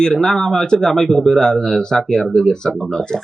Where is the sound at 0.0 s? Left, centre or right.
Centre.